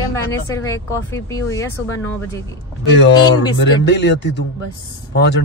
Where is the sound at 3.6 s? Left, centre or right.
Left.